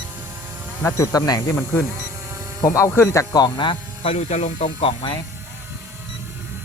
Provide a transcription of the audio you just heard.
ณจุดตำแหน่งที่มันขึ้น ผมเอาขึ้นจากกล่องนะคอยดูจะลงตรงกล่องไหม